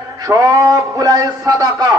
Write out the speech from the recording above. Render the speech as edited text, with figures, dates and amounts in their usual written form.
সবগুলাই সাদাকা।